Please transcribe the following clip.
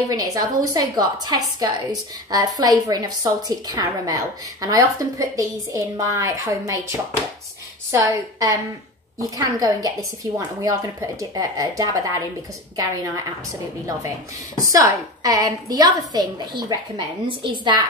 Is I've also got Tesco's flavouring of salted caramel, and I often put these in my homemade chocolates. So you can go and get this if you want, and we are going to put a dab of that in because Gary and I absolutely love it. So the other thing that he recommends is that